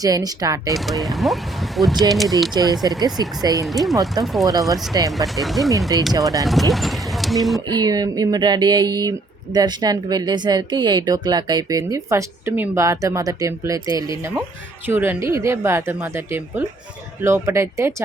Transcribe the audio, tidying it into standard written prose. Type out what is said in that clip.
Ujjaini start అయిపోయాము. Ujjaini reach అయ్యేసరికి 6 అయ్యింది. మొత్తం 4 అవర్స్ టైం పట్టింది మేము రీచ్ అవ్వడానికి. మేము రెడీ అయ్యి దర్శనానికి వెళ్ళేసరికి 8 o'clock అయిపోయింది. ఫస్ట్ మేము భారతమాత టెంపుల్ అయితే వెళ్ళినాము. చూడండి, ఇదే భారతమాత టెంపుల్. లోపలైతే.